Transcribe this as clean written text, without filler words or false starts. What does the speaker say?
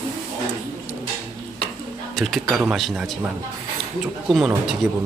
들깨가루 맛이 나지만 조금은 어떻게 보면.